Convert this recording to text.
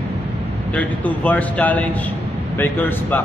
32 Bars Challenge by Kurzbach.